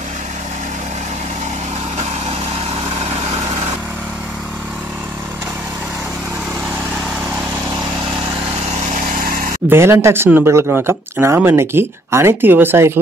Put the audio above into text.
வேளாண் டாக்ஸ் நண்பர்களுக்கு வணக்கம். நாம் இன்னைக்கு அனைத்து விவசாயிகளும்